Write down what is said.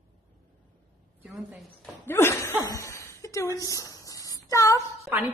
Doing things. Doing stuff. Funny.